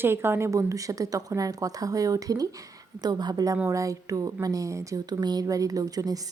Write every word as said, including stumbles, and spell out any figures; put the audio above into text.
সেই কারণে বন্ধুর সাথে তখন আর কথা হয়ে ওঠেনি। তো ভাবলাম ওরা একটু মানে যেহেতু মেয়ের বাড়ির লোকজন এসছে।